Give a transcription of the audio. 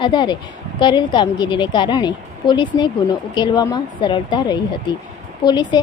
આધારે કરેલ કામગીરીને કારણે પોલીસને ગુનો ઉકેલવામાં સરળતા રહી હતી. પોલીસે.